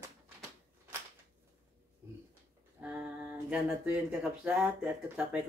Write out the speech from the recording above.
Gana to yun kakabsat, at katsapay.